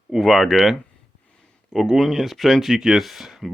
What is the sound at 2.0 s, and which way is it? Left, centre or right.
Speech, centre.